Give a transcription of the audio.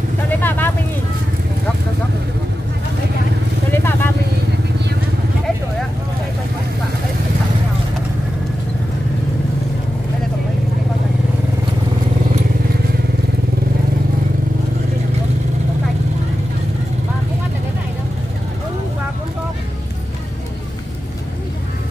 Cho lấy bà 30.000. Cho lấy bà 30.000. Hết rồi á. Đây là còn mấy cái con này. Bà không ăn được cái này đâu. Ừ, bà con.